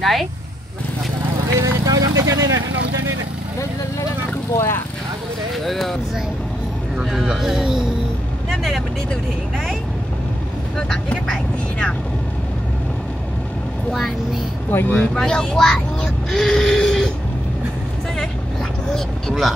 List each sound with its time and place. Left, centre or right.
0.0 s speech: centre
1.6 s speech: right
4.6 s speech: left
5.7 s speech: centre
7.1 s speech: centre
10.8 s speech: centre
13.9 s speech: centre
14.7 s speech: left
15.1 s speech: centre
18.9 s speech: centre